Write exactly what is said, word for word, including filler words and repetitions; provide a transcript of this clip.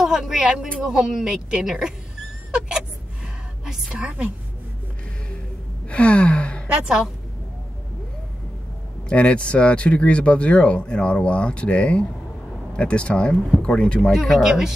Hungry. I'm gonna go home and make dinner. I'm starving. That's all. And it's uh, two degrees above zero in Ottawa today at this time, according to my car. Do we give a